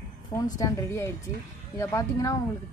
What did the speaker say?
Phone stand ready ஆயிடுச்சு. இதை பார்த்தீங்கன்னா உங்களுக்கு.